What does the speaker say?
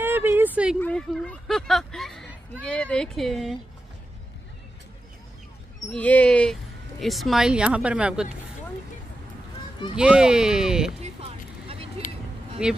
मैं भी स्विंग में हूँ। ये देखें, ये इस्माइल यहाँ पर मैं आपको ये।